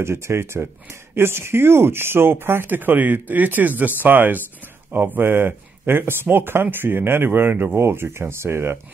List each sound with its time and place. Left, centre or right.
0.0 s speech: right